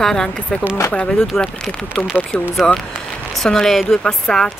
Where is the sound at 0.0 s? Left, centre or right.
Centre.